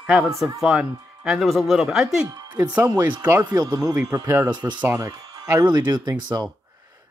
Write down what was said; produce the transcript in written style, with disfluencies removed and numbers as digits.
having some fun. And there was a little bit, I think in some ways, Garfield the movie prepared us for Sonic. I really do think so.